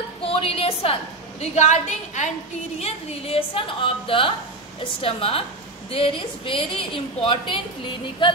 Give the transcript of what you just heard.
Correlation regarding anterior relation of the stomach, there is very important clinical.